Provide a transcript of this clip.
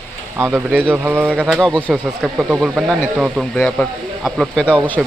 আমাদের ভিডিও যদি ভালো লেগে থাকে অবশ্যই সাবস্ক্রাইব করতে ভুলবেন না। নিত্য নতুন ভিডিও আপলোড পেতে অবশ্যই।